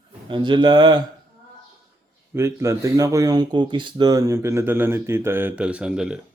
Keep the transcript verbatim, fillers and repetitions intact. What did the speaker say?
Angela! Wait lang, tignan ko yung cookies doon, yung pinadala ni Tita Ethel. Sandali.